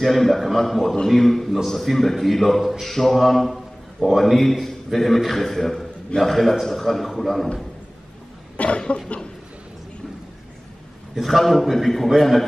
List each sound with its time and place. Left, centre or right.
0.0 s a man's voice: centre
8.5 s cough: left
11.1 s a man's voice: centre